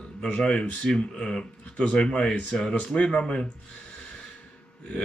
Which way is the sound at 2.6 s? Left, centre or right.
Left.